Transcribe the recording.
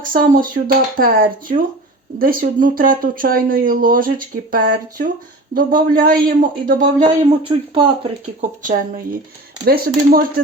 Так само сюди перцю, десь 1/3 чайної ложечки перцю додаємо і додаємо чуть паприки копченої. Ви собі можете.